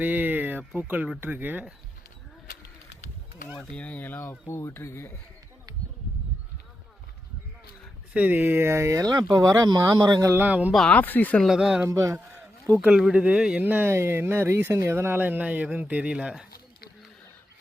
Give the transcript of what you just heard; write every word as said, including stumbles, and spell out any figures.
பூக்கள் விட்டுருக்கு. பார்த்தீங்கன்னா இங்கெல்லாம் பூ விட்டுருக்கு. சரி, எல்லாம் இப்போ வர மாமரங்கள்லாம் ரொம்ப ஆஃப் சீசனில் தான் ரொம்ப பூக்கள் விடுது. என்ன என்ன ரீசன், எதனால் என்ன ஏதுன்னு தெரியல.